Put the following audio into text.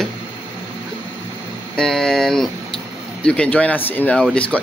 And you can join us in our Discord.